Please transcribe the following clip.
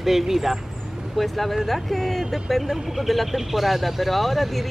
De vida? Pues la verdad que depende un poco de la temporada, pero ahora diría